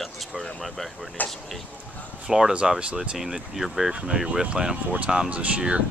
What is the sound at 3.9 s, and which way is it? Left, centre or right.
Speech, centre.